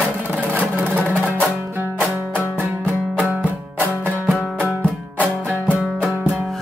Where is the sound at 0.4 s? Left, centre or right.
Right.